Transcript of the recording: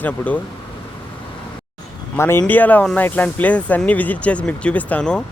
మన ఇండియాలో ఉన్న ఇట్లాంటి ప్లేసెస్ అన్నీ విజిట్ చేసి మీకు చూపిస్తాను.